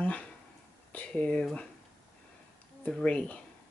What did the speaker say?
1, 2, 3.